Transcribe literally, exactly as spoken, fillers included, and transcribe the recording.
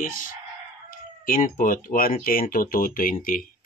Input one ten to two twenty.